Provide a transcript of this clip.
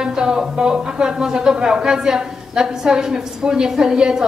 To, bo akurat może dobra okazja, napisałyśmy wspólnie felieton.